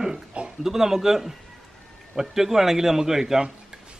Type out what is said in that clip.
ഇതിപ്പോൾ നമുക്ക് ഒറ്റക്ക് വേണമെങ്കിൽ നമുക്ക് കഴിക്കാം.